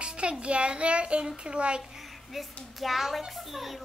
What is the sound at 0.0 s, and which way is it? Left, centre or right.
Child singing, right.